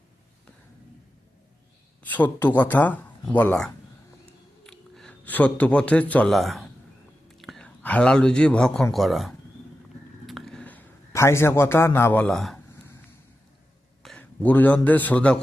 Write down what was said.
সত্য কথা বলা, সত্য পথে চলা, হালাল রুজি ভক্ষণ করা, ফাইসা কথা না বলা, গুরুজনদের শ্রদ্ধা।